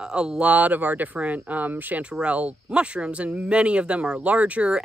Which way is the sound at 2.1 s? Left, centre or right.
Right.